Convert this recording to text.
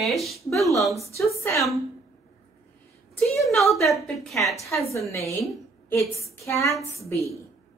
Fish belongs to Sam. Do you know that the cat has a name? It's Catsby.